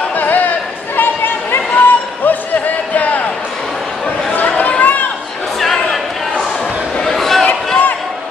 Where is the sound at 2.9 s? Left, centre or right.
Left.